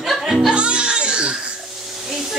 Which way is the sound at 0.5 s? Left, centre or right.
Right.